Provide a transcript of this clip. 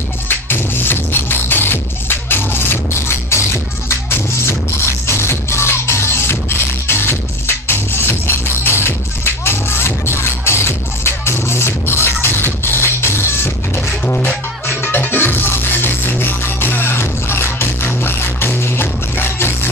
(no speech)